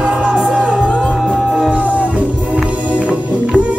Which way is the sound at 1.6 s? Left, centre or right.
Right.